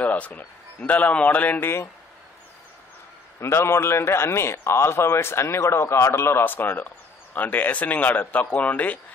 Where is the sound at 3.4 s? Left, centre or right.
Left.